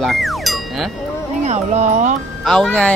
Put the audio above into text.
ล่ะ ฮะ ไม่เหงาหรอก เอาไง